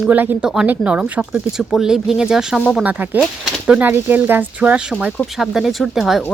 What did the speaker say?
গুলা কিন্তু অনেক নরম, শক্ত কিছু পড়লেই ভেঙে যাওয়ার সম্ভাবনা থাকে। তো নারিকেল গাছ ঝোড়ার সময় খুব সাবধানে ঝুড়তে হয়।